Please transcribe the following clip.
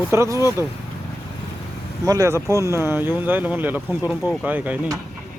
उतरतच होतो. म्हणलं याचा फोन येऊन जाईल, म्हणलं याला फोन करून पाहू काय काय नाही.